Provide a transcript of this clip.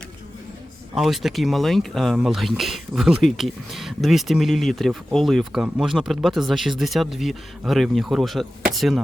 А ось такий маленький, великий, 200 мл оливка можна придбати за 62 гривні. Хороша ціна.